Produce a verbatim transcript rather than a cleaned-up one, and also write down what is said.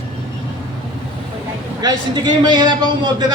Guys, hindi kayo mahihirapan umorder.